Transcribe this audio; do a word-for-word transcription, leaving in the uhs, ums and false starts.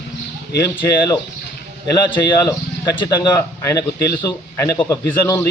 ఏం చేయాలో, ఎలా చేయాలో ఖచ్చితంగా ఆయనకు తెలుసు. ఆయనకు ఒక విజన్ ఉంది.